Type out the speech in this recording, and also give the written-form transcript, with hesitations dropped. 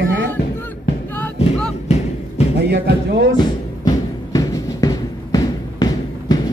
हैं। भैया का जोश।